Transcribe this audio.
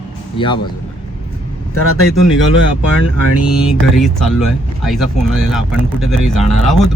या बाजूला. तर आता इथून निघालोय आपण आणि घरी चाललोय. आईचा फोन आलेला, आपण कुठेतरी जाणार आहोत.